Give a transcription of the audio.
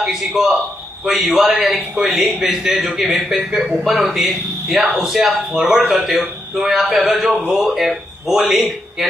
किसी को कोई URL यानी कि कोई लिंक भेजते हैं जो कि वेब पेज पे ओपन होती है या उसे आप फॉरवर्ड करते हो, तो यहाँ पे अगर जो वो लिंक यानी